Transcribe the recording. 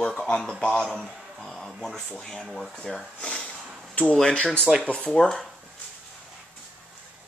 Work on the bottom, wonderful handwork there. Dual entrance like before.